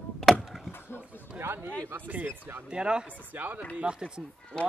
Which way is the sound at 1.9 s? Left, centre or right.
Right.